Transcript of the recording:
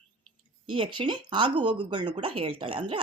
ಈ ಯಕ್ಷಿಣಿ ಆಗು ಹೋಗುಗಳನ್ನು ಕೂಡ ಹೇಳ್ತಾಳೆ. ಅಂದರೆ.